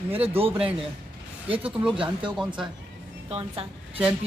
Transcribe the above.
मेरे दो ब्रांड हैं, एक तो तुम लोग जानते हो कौन सा है। कौन सा? चैंपियन।